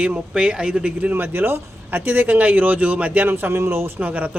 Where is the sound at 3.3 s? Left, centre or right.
Right.